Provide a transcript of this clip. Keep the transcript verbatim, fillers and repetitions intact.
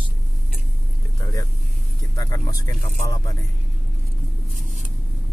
Kita lihat, kita akan masukin kapal apa nih.